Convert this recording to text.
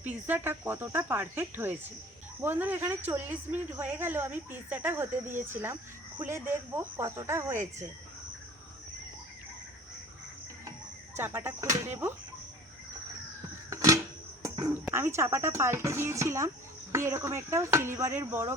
পিৎজাটা কতটা পারফেক্ট হয়েছে। বন্ধুরা, এখানে 40 মিনিট হয়ে গেল, আমি পিৎজাটা হতে দিয়েছিলাম। খুলে দেখব কতটা হয়েছে। চাপাটা খুলে নেব। আমি চাপাটা পাল্টে দিয়েছিলাম, দিয়ে এরকম একটা সিলিভারের বড়।